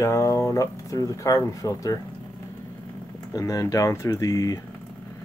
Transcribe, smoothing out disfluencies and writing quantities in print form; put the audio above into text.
Down up through the carbon filter, and then down through the